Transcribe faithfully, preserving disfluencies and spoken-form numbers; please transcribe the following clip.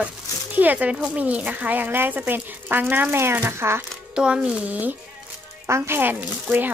ที่เหลือจะเป็นพวกมินินะคะ อย่างแรกจะเป็นปังหน้าแมวนะคะ ตัวหมี ปังแผ่นกุย